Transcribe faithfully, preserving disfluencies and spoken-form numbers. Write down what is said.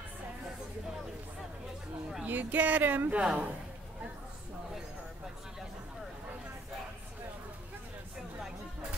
You get him. Go.